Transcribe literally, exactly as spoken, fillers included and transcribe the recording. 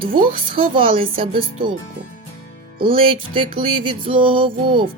Вдвох сховалися без толку, ледь втекли від злого вовка.